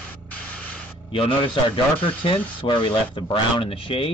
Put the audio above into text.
You'll notice our darker tints where we left the brown in the shade.